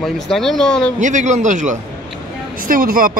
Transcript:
Moim zdaniem, no ale... Nie wygląda źle. Z tyłu dwa.